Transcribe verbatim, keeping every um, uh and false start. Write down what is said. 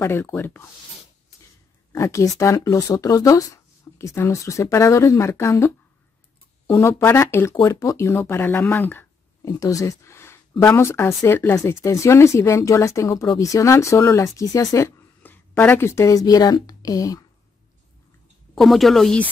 para el cuerpo. Aquí están los otros dos. Aquí están nuestros separadores marcando uno para el cuerpo y uno para la manga. Entonces vamos a hacer las extensiones. Si ven, yo las tengo provisional, solo las quise hacer para que ustedes vieran eh, cómo yo lo hice.